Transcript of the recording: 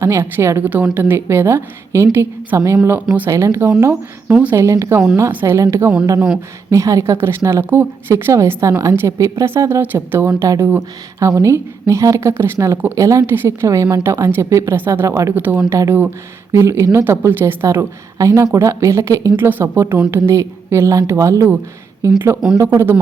అని అక్షయ్ అడుగుతూ ఉంటుంది. వేద, ఏంటి సమయంలో నువ్వు సైలెంట్గా ఉన్నావు? నువ్వు సైలెంట్గా ఉన్నా సైలెంట్గా ఉండను, నిహారిక కృష్ణలకు శిక్ష వేస్తాను అని చెప్పి ప్రసాదరావు చెప్తూ ఉంటాడు. అవని, నిహారిక కృష్ణలకు ఎలాంటి శిక్ష వేయమంటావు అని చెప్పి ప్రసాదరావు అడుగుతూ ఉంటాడు. వీళ్ళు ఎన్నో తప్పులు చేస్తారు, అయినా కూడా వీళ్ళకే ఇంట్లో సపోర్ట్ ఉంటుంది. వీళ్ళలాంటి వాళ్ళు ఇంట్లో ఉండకూడదు.